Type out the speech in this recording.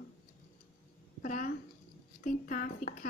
Pra tentar ficar.